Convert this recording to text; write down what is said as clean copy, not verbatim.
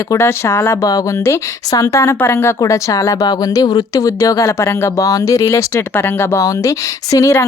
కూడా చాలా బాగుంది. సంతాన పరంగా కూడా చాలా బాగుంది. వృత్తి ఉద్యోగాల పరంగా బాగుంది. రియల్ ఎస్టేట్ పరంగా బాగుంది. సినీ